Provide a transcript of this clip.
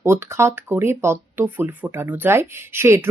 উৎখাত করে পদ্ম ফুল ফোটানো যায়, সে।